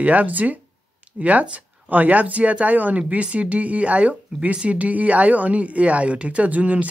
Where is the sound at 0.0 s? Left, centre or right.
Right.